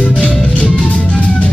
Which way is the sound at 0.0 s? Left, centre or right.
Left.